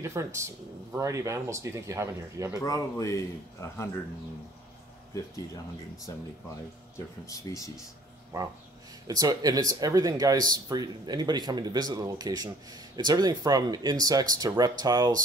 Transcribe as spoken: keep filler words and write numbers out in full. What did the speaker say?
Different variety of animals do you think you have in here? Do you have it? Probably a hundred and fifty to a hundred and seventy-five different species. Wow. And so, and it's everything, guys, for anybody coming to visit the location, it's everything from insects to reptiles.